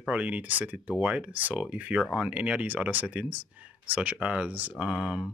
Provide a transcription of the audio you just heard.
Probably you need to set it to white. So if you're on any of these other settings, such as